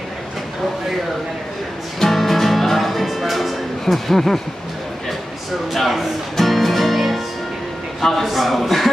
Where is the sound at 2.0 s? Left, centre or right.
Centre.